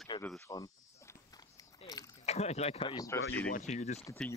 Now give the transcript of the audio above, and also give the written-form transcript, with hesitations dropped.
Scared of this one. I like how you, while you're watching, you just continue.